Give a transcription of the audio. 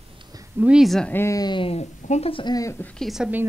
Luísa, conta, eu fiquei sabendo.